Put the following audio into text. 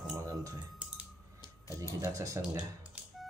ꯉꯝꯊꯣꯏ꯫ ꯍꯧꯖꯤꯛ ꯍꯤꯗꯥꯛ ꯆꯥꯁꯟꯒꯦ꯫